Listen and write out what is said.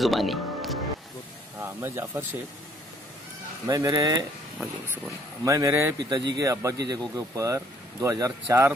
जुबानी। हाँ, मैं जाफर शेख। मैं मेरे पिताजी के अब्बा की जगहों के ऊपर 2004।